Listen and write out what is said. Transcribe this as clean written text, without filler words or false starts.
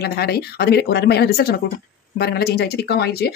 அந்த hair dye அதுமாரி ஒரு அருமையான ரிசல்ட் நமக்கு கொடுக்கும். பாருங்க, நல்லா சேஞ்ச் ஆயிடுச்சு, திக்காவும் ஆயிடுச்சு.